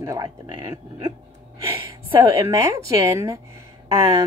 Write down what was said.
To like the moon. So imagine.